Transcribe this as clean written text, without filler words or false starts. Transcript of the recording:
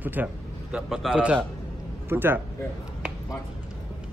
Foot tap. Foot tap. Foot tap. Yeah.